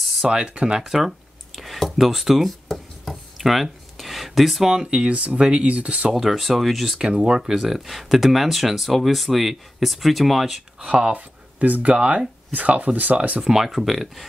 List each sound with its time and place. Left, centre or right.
0.2 s speech: centre
0.8 s a sound: centre
4.6 s speech: centre
5.0 s speech: right
6.1 s speech: centre
7.0 s speech: right
7.6 s speech: centre
10.8 s speech: right
13.4 s speech: centre